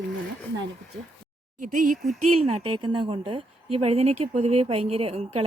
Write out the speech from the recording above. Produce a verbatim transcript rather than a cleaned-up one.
ഇങ്ങനെ നനപ്പിച്ച്. ഇത് ഈ കുറ്റിയിൽ നട്ടേക്കുന്നത് കൊണ്ട് ഈ വഴുതനയ്ക്ക് പൊതുവേ ഭയങ്കര കിള.